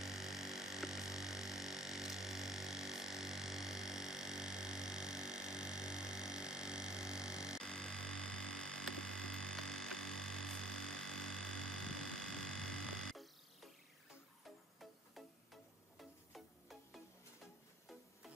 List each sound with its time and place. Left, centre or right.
0.0 s mains hum: centre
7.6 s a sound: centre
14.8 s music: centre